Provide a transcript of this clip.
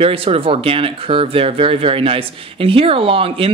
Very sort of organic curve there, very, very nice. And here along in